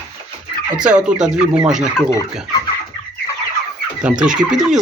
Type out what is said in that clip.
Оце отут дві бумажних коробки. Там трішки підрізав.